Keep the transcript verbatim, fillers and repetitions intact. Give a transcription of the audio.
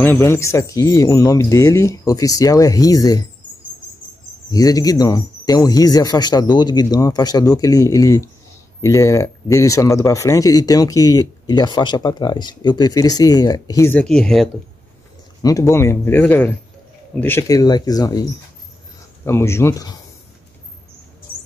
Lembrando que isso aqui, o nome dele oficial é Riser. Riser de guidão. Tem o riser afastador de guidão, afastador que ele, ele, ele é direcionado para frente, e tem um que ele afasta para trás. Eu prefiro esse riser aqui reto. Muito bom mesmo, beleza, galera? Então deixa aquele likezão aí. Tamo junto.